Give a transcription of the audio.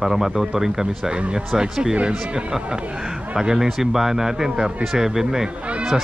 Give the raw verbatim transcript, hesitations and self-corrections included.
Para matuto rin kami sa inyo, sa experience nyo. Tagal na yung simbahan natin, thirty-seven na eh. Sa